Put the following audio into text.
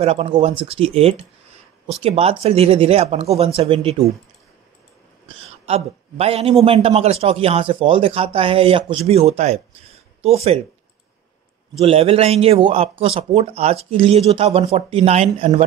फिर अपन को 168, उसके बाद फिर धीरे धीरे अपन को 172। अब by any momentum अगर स्टॉक यहाँ से फॉल दिखाता है या कुछ भी होता है तो फिर जो लेवल रहेंगे वो आपको सपोर्ट आज के लिए जो था 149 एंड।